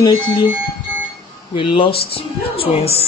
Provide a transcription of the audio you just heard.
Unfortunately, we lost twins.